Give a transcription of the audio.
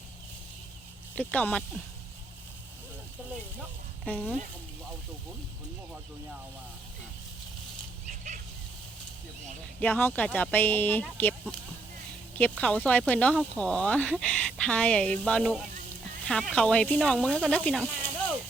หรือเก้ามัด เออ เดี๋ยวเราก็จะไปเก็บเขาซอยเพิ่นเนาะเราขอ ทายไอ้บานุ หาบเขาให้พี่น้องมึงก่อนนะพี่น้อง